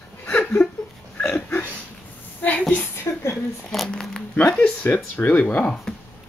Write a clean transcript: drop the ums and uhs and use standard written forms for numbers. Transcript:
Matthew still got his hand on me. Matthew sits really well.